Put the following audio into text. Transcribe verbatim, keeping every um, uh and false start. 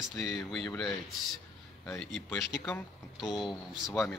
Если вы являетесь ИПшником, то с вами